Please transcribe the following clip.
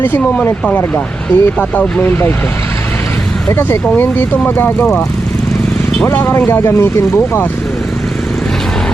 Alisin mo muna yung pangarga, itataob mo yung bike eh. Eh kasi kung hindi ito magagawa, wala ka rin gagamitin bukas.